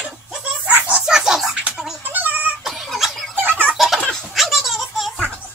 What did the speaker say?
This is sausage. Sausage. The mayo. I'm bacon and this is sausage.